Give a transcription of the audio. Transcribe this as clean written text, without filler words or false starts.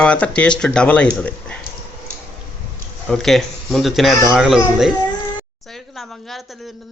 తర్వాత taste double అవుతుంది. Okay, ముందు తినేద్దాం, ఆకలి అవుతుంది. సైడ్కి నా బంగారు తల్లి.